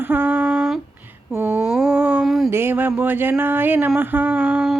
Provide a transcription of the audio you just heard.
ఓం దేవభోజనాయ నమః.